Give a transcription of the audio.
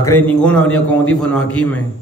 Cree ninguno ha venido con audífonos aquí, me.